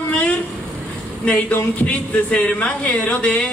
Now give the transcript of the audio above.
Nei, de kritiserer meg her og der.